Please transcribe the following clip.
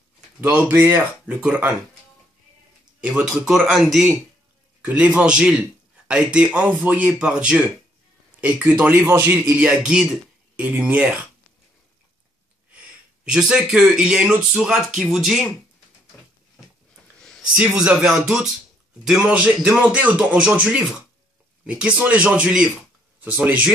Doit obéir le Coran. Et votre Coran dit que l'évangile a été envoyé par Dieu et que dans l'évangile il y a guide et lumière. Je sais qu'il y a une autre sourate qui vous dit, si vous avez un doute, demandez aux gens du livre. Mais qui sont les gens du livre? Ce sont les juifs.